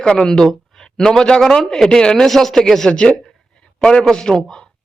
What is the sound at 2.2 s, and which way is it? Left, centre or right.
A man's voice, centre.